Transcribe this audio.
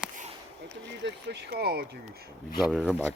Ale to widać coś chodzi już. Widzowie, zobaczcie.